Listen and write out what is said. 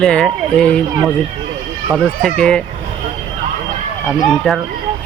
এই মজিব কলেজ থেকে আমি ইন্টার।